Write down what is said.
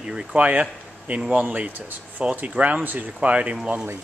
You require in 1 litre. 40 grams is required in 1 litre.